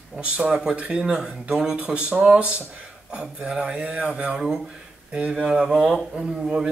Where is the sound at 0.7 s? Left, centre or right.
Right.